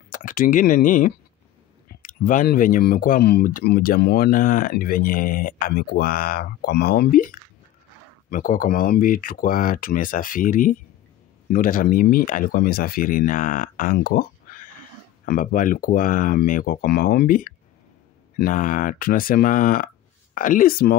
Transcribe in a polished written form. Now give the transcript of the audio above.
Kitu ingine ni Van venye mmekuwa mjamuona ni venye amekuwa kwa maombi. Amekuwa kwa maombi, tulikuwa tumesafiri. Not hata mimi, alikuwa amesafiri na uncle, ambapo alikuwa amewekwa kwa maombi. Na tunasema at least.